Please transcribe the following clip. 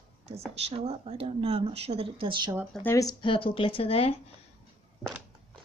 Does that show up? I don't know. I'm not sure that it does show up, but there is purple glitter there.